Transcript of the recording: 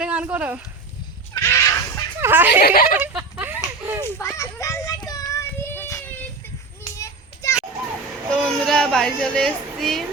গান করো। তো বন্ধুরা, বাড়ি চলে এসেছি।